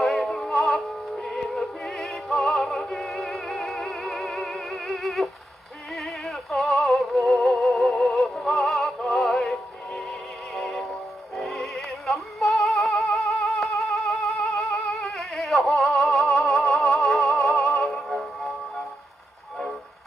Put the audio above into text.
Not in Picardy is the rose that I keep in my heart.